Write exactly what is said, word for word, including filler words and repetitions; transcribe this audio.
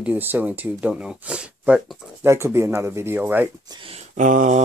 Do the ceiling too, don't know. But that could be another video, right? Uh,